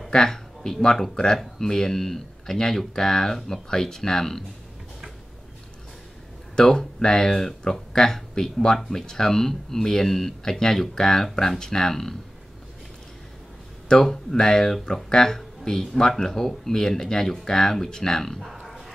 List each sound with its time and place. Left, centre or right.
0.1 s speech: centre
6.5 s speech: centre
13.8 s speech: centre
18.6 s a sound: centre